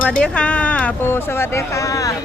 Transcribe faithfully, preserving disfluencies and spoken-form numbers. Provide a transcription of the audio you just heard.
วัสดีค่ะ ปู่สวัสดีค่ะ